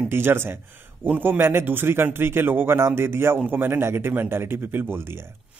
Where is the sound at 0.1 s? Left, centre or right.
Right.